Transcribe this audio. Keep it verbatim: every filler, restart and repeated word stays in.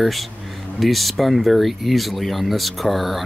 These spun very easily on this car.